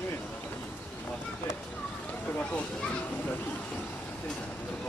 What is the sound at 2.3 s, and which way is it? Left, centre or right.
Speech, centre.